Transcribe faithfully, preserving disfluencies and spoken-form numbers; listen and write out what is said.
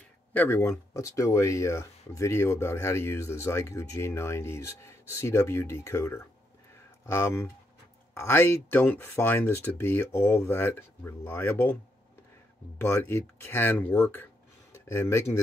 Hey everyone, let's do a uh, video about how to use the Xiegu G ninety's C W decoder. Um, I don't find this to be all that reliable, but it can work, and making this